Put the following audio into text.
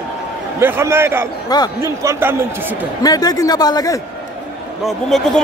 Mais xam naa ne daal. Waaw. Ñun kontaan nañ ci Siteu. Mais dégg nga Balla Gaye. Non, bu ma bëgguma.